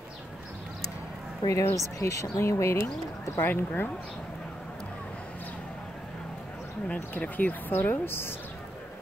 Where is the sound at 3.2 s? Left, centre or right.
Left.